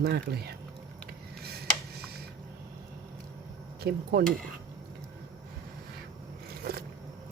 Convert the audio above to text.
มากเลย เข้มข้น